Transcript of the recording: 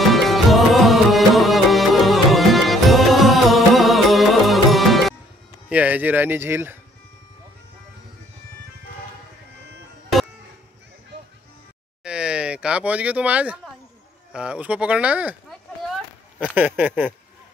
ये है जी रानी झील। कहाँ पहुँच गए तुम आज? हाँ, उसको पकड़ना है।